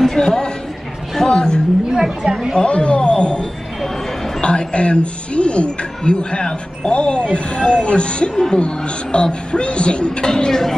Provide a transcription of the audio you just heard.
Huh? What? Oh, I am seeing you have all four symbols of freezing.